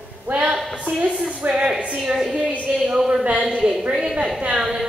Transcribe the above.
Well, see, this is where, see, here he's getting overbent again. Bring him back down, and